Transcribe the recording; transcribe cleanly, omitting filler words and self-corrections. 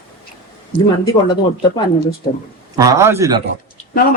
ഇത് മന്തി കൊണ്ടത് കൊടുത്തപ്പോ എന്നോട് ഇഷ്ടം. ആ, ശരി കേട്ടോ. നാളെ.